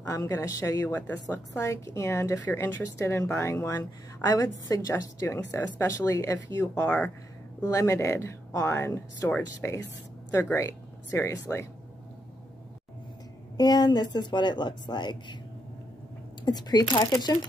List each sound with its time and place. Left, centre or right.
0.0 s a woman's voice: left
0.9 s speech: centre
1.3 s a woman's voice: left
4.3 s a woman's voice: left
10.3 s a woman's voice: left
11.1 s speech: left
13.6 s speech: left
16.4 s speech: left